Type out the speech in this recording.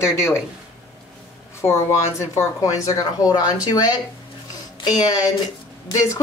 They're doing. Four of Wands and Four of Coins, they're going to hold on to it. And this